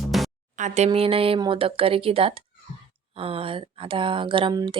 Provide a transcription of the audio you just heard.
आता मी ना हे मोदक करी कीदात. आता गरम ते.